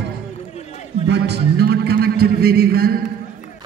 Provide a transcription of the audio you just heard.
But not connected very well.